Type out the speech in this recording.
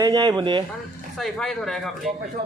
ใหญ่พุ่นเด้ มันใส่ไฟเท่าไหร่ครับ